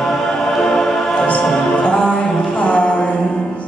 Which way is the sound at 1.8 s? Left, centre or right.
Left.